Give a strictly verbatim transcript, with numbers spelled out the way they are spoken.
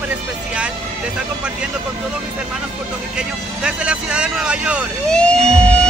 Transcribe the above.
Especial de estar compartiendo con todos mis hermanos puertorriqueños desde la ciudad de Nueva York.